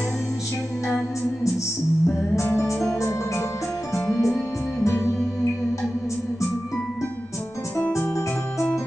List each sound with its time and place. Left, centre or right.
2.4 s music: left
4.1 s music: centre
4.8 s music: left